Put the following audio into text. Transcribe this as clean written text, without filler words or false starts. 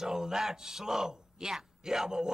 So that's slow. Yeah. Yeah, but